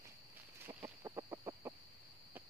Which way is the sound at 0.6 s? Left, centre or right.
Centre.